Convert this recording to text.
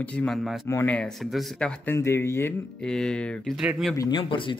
Muchísimas más monedas. Entonces está bastante bien. Quiero traer mi opinión por si